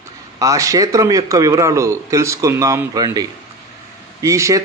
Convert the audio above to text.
ఆ క్షేత్రం యొక్క వివరాలు తెలుసుకుందాం రండి. ఈ క్షేత్రం.